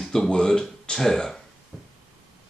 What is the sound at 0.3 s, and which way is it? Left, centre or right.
Speech, centre.